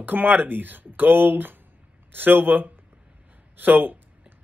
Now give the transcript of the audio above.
Commodities, gold, silver. So